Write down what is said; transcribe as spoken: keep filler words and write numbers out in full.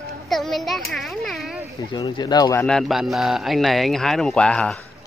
Tụi mình đã hái mà. Thì chúng chưa đâu bạn bạn anh này anh hái được một quả hả?